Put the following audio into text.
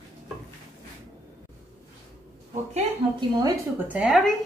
Okay, mukimo wetu uko tayari.